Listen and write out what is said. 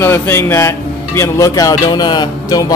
Another thing that be on the lookout. Don't buy.